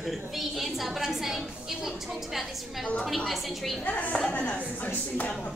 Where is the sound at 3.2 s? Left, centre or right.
Centre.